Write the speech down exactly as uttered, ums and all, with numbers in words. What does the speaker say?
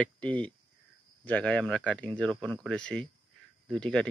একটি জায়গায় আমরা কাটিং যে রোপণ করেছি, দুইটি কাটিং।